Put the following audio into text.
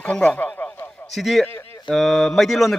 ꯈꯪꯕ꯭ꯔꯥ? ꯁꯤꯗꯤ ꯃꯩꯇꯩꯂꯣꯟꯗ꯫